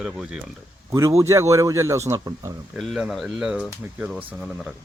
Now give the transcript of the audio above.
പൂജയുണ്ട്. ഗുരുപൂജ, ഘോരപൂജ എല്ലാ ദിവസവും നടക്കുന്നുണ്ട്. എല്ലാ മിക്ക ദിവസങ്ങളും നടക്കും.